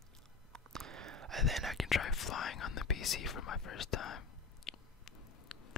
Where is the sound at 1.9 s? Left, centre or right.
Left.